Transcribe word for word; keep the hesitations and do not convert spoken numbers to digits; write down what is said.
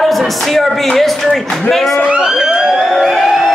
In C R B history. Make some fucking noise.